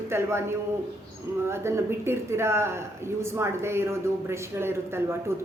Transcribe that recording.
ಇರುತ್ತಲ್ವ, ನೀವು ಅದನ್ನು ಬಿಟ್ಟಿರ್ತೀರ, ಯೂಸ್ ಮಾಡದೇ ಇರೋದು ಬ್ರಷ್ಗಳಿರುತ್ತಲ್ವ, ಟೂತ್.